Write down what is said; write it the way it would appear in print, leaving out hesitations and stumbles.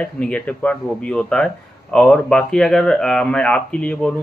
एक negative point वो भी होता है। और बाकी अगर मैं आपके लिए बोलूँ।